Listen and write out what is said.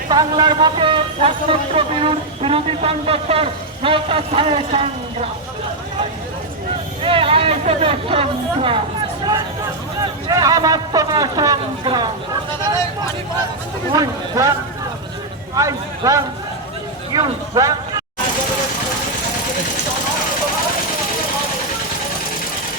বাংলার বুকে একমাত্র বিরোধী কন্ডাক্টর নওশাদ ভাইয়ের সংগ্রাম, এ আইএসএফের সংগ্রাম, এ আমার তোমার সংগ্রাম। We want, I want, you want.